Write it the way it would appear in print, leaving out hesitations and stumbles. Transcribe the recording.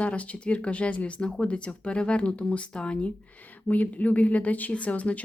Зараз четвірка жезлів знаходиться в перевернутому стані. Мої любі глядачі, це означає,